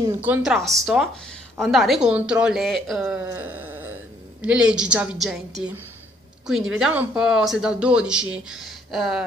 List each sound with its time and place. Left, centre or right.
0.0 s speech: centre